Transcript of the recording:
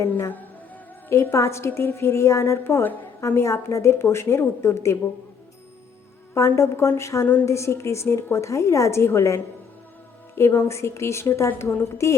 না। এই 5টি তীর ফিরিয়ে আনার পর আমি আপনাদের প্রশ্নের উত্তর দেব। পাণ্ডবগণ সানন্দে শ্রীকৃষ্ণের কথায় রাজি হলেন এবং শ্রীকৃষ্ণ তার ধনুক দিয়ে।